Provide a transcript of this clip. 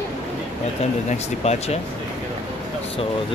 What time the next departure? So.